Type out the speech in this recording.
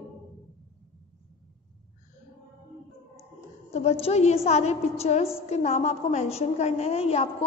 तो बच्चों ये सारे पिक्चर्स के नाम आपको मेंशन करने हैं, ये आपको।